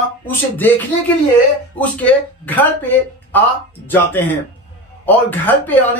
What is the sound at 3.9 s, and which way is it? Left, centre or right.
Music, centre.